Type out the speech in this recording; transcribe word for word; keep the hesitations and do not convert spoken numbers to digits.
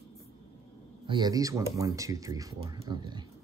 Oh yeah, these went one, two, three, four. Okay.